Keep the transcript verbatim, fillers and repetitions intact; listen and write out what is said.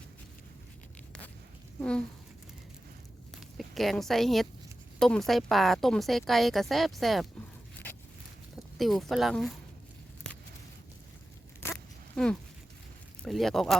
อืม ไปแกงใส่เห็ด ต้มใส่ปลาต้มใส่ไก่ก็แซ่บแซ่บ ผักติ๋วฝรั่ง อืม ไปเรียกออกเอา